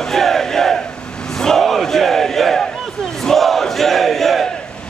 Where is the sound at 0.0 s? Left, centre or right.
Centre.